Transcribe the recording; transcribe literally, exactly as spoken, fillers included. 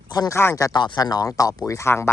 ค่อนข้างจะตอบสนองต่อปุ๋ยทางใบ